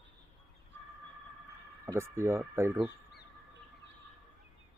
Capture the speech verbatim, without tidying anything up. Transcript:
Agastya tile roof.